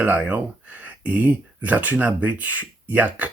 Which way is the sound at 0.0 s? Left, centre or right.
Centre.